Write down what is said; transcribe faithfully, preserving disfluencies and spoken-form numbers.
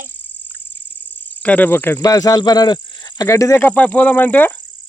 కర్రే బొక్క బా చాలు పనాడు. ఆ గడ్డి దేకప్ప పోదామంటే.